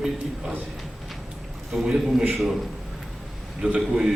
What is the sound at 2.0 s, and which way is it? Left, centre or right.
Speech, centre.